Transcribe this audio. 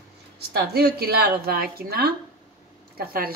Στα 2 κιλά ροδάκινα, καθαρισμένα.